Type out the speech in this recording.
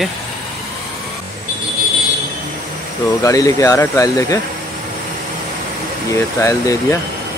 तो गाड़ी लेके आ रहा है ट्रायल देके, ये ट्रायल दे दिया।